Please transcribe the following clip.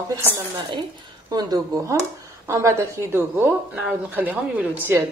في حمام مائي وندوبوهم، ومن بعد كي يذوبوا نعاود نخليهم يولوا tièdes.